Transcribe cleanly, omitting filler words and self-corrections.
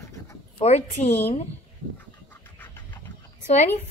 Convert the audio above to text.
14, 24.